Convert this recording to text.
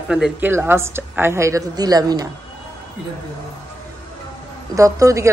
আপনাদেরকে লাস্ট। আয় হায়, এটা তো দিলামই না, দত্ত ওদিকে।